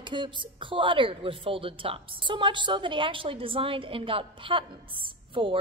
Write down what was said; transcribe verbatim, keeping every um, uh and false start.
Coops cluttered with folded tops. So much so that he actually designed and got patents for